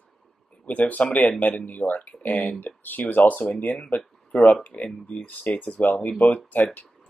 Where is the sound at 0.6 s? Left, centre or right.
Left.